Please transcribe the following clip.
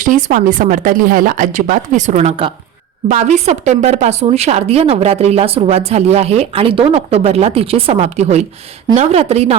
श्री स्वामी समर्थ लिहायला अजिबात विसरू नका. 22 सप्टेंबरपासून शारदीय नवरात्रीला सुरुवात झाली आहे आणि 2 ऑक्टोबरला तिची समाप्ती होईल. नवरात्री.